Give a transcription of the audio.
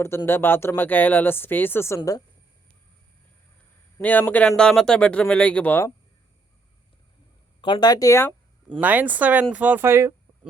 കൊടുത്തിട്ടുണ്ട്. ബാത്റൂമൊക്കെ ആയാലും നല്ല സ്പേസസ് ഉണ്ട്. ഇനി നമുക്ക് രണ്ടാമത്തെ ബെഡ്റൂമിലേക്ക് പോകാം. കോൺടാക്റ്റ് ചെയ്യാം 9745.